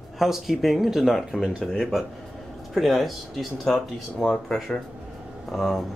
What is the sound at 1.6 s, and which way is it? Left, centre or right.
Speech, centre.